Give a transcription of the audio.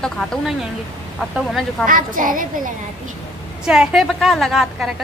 तो खाता नहीं आएंगे। अब तो हमें जुकाम हो चुका। आप चेहरे पे लगा दी। चेहरे पे का लगात करे।